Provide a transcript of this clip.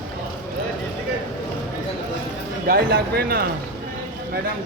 গাড়ি লাগবে না ম্যাডাম।